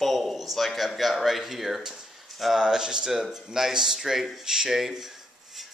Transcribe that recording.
bowls like I've got right here. It's just a nice straight shape.